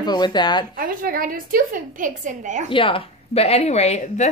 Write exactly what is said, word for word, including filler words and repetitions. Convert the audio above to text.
With that. I almost forgot there's two pigs in there. Yeah. But anyway, this.